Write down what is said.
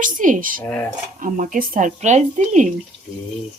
করছিস? হ্যাঁ। আমাকে সারপ্রাইজ দিলি?